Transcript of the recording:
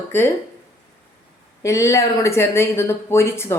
നമുക്ക് എല്ലാവരും കൂടി ചേർന്ന് ഇതൊന്ന് പൊരിച്ച് നോക്കാം.